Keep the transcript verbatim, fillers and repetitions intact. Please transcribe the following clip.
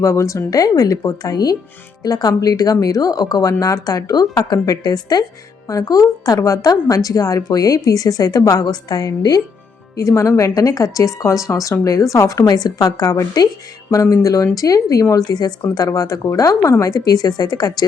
Bubbles ఉంటే వెళ్ళిపోతాయి. ఇలా కంప్లీట్గా మీరు ఒక వన్ అవర్ పాటు పక్కన పెట్టేస్తే మనకు తర్వాత మంచిగా ఆరిపోయాయి పీసెస్ అయితే బాగా వస్తాయండి. ఇది మనం వెంటనే కట్ చేసుకోవాల్సిన అవసరం లేదు. సాఫ్ట్ మైసూర్ పాక్ కాబట్టి మనం ఇందులోంచి రీమోల్డ్ తీసేసుకున్న తర్వాత కూడా మనం అయితే పీసెస్ అయితే కట్.